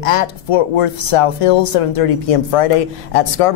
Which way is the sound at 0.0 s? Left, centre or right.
Left.